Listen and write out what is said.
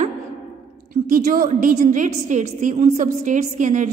कि जो degenerate states थी उन सब स्टेट्स की एनर्जी।